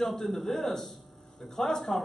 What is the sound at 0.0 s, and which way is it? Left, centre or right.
A man's voice, centre.